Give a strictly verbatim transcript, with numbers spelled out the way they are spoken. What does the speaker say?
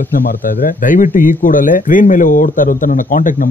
ಯೋಚನೆ ಮಾಡ್ತಾ ಇದ್ರೆ ದಯವಿಟ್ಟು ಈ ಕೂಡಲೇ ಸ್ಕ್ರೀನ್ ಮೇಲೆ ಓಡ್ತಾ ಇರುವಂತ ನನ್ನ ಕಾಂಟ್ಯಾಕ್ಟ್.